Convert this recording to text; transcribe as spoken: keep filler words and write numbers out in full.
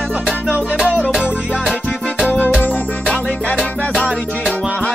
Não demorou muito e a gente ficou. Falei que era empresário e tinha uma.